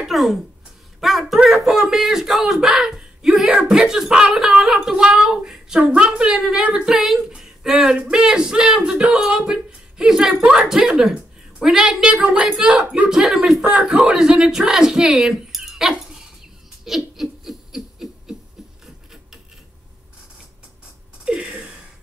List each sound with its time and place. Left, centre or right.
0.0 s a sound: centre
1.0 s speech: centre
16.8 s laughter: centre
21.3 s gasp: centre